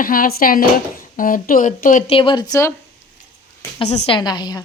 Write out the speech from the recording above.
हा स्टँड तो तो ते वरचं असं स्टँड आहे हा.